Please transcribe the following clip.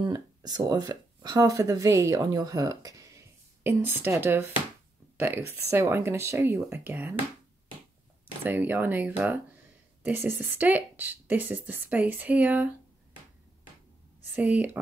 Sort of half of the V on your hook instead of both. So I'm going to show you again. So yarn over, this is the stitch, this is the space here. See,